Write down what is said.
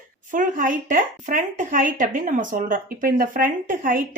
Full ஹைட்டை front height அப்படின்னு நம்ம சொல்கிறோம். இப்போ இந்த ஃப்ரண்ட் ஹைட்.